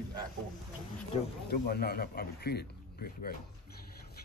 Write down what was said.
Still gonna not be treated. Right.